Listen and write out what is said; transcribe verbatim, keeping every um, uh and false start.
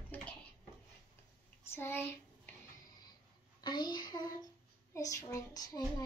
Okay, so I have this rinsing.